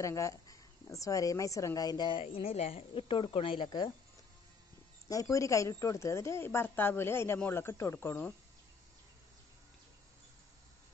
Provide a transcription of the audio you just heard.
Sorry മൈസൂറങ്കായന്റെ ഇതിനില്ലേ ഇട്ട് കൊടുക്കണം. അതിലൊക്കെ ഞാൻ പൂരി കയ്യിൽ ഇട്ട് കൊടുത്ത് എന്നിട്ട് ഭർത്താവിൽ അതിന്റെ മുകളിലൊക്കെ ഇട്ട് കൊടുക്കണം.